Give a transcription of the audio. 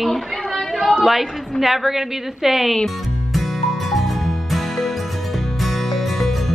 Life is never gonna be the same.